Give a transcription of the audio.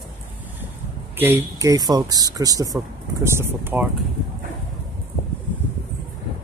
Gay folks, Christopher Park.